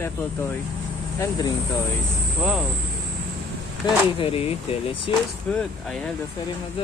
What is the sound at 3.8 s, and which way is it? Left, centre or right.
Speech, centre.